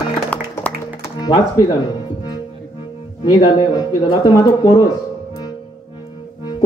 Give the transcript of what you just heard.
वाचपी झालो मी, झाले वाचपी झालो. आता माझो कोरस.